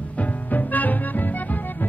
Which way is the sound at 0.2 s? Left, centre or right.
Left.